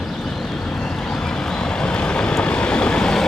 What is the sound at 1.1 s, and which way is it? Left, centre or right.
Vehicle, centre.